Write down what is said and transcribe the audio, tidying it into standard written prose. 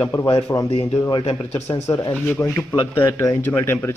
Jumper wire from the engine oil temperature sensor, and we are going to plug that engine oil temperature.